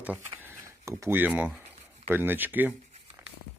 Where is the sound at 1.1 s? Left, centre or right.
Right.